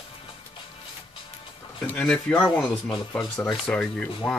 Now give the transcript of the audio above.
And if you are one of those motherfuckers that likes to argue, why?